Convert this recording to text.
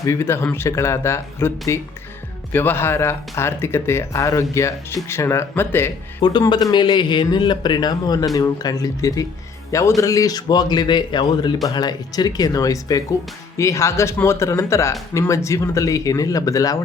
ವಿವಿಧ ಅಂಶಗಳಾದ ವೃತ್ತಿ, ವ್ಯವಹಾರ, ಆರ್ಥಿಕತೆ, ಆರೋಗ್ಯ, ಶಿಕ್ಷಣ ಮತ್ತು ಕುಟುಂಬದ ಮೇಲೆ ಏನೆಲ್ಲ ಪರಿಣಾಮವನ್ನು ನೀವು ಕಾಣಲಿದ್ದೀರಿ, ಯಾವುದರಲ್ಲಿ ಶುಭವಾಗಲಿದೆ, ಯಾವುದರಲ್ಲಿ ಬಹಳ ಎಚ್ಚರಿಕೆಯನ್ನು ವಹಿಸಬೇಕು, ಈ ಆಗಸ್ಟ್ 30ರ ನಂತರ ನಿಮ್ಮ ಜೀವನದಲ್ಲಿ ಏನೆಲ್ಲ ಬದಲಾವಣೆ.